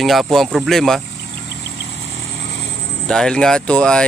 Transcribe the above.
Nga po ang problema. Dahil nga ito ay